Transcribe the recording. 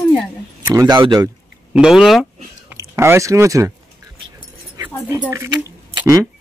ଯାଉ ଯାଉ ଦଉନ। ଆଉ ଆଇସ୍କ୍ରିମ୍ ଅଛି ନା? ଆଉ ଦିଟା ଅଛି। ହୁଁ।